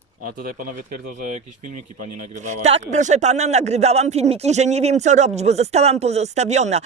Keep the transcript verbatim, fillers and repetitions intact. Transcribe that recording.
A tutaj panowie twierdzą, że jakieś filmiki pani nagrywała. czy- Tak, proszę pana, nagrywałam filmiki, że nie wiem, co robić, bo zostałam pozostawiona.